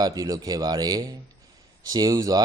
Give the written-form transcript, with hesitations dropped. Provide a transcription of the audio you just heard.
ပြုလုပ်ခဲ့ပါတယ်။ ရှေးဦးစွာ